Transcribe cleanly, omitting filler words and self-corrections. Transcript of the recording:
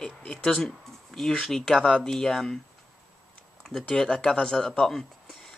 It doesn't usually gather the dirt that gathers at the bottom.